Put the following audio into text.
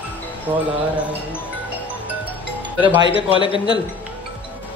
Call आ रहा है तेरे भाई का कॉल है कंजल।